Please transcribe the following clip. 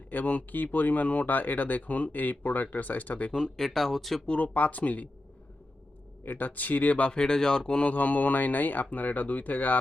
এবং কি পরিমাণ মোটা এটা দেখুন, এই প্রোডাক্টের সাইজটা দেখুন, এটা হচ্ছে পুরো 5 মিলি। এটা ছিঁড়ে বা ফেটে যাওয়ার কোনো সম্ভাবনাই নাই। আপনার এটা 2 থেকে